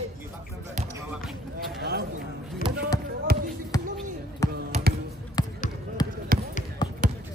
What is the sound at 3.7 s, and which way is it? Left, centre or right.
Basketball bounce, centre.